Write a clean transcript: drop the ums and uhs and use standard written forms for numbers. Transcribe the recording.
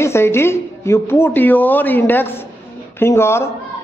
ସେଇଠି you put your index finger.